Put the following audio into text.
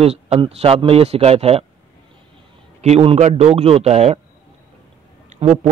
के साथ में ये शिकायत है कि उनका डॉग जो होता है वो।